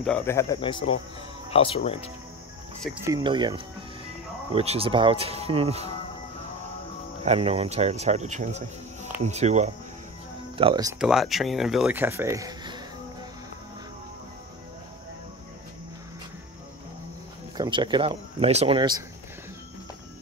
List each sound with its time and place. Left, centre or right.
0.0 s speech: centre
2.8 s speech: centre
3.2 s speech: centre
7.2 s speech: right
17.6 s speech: centre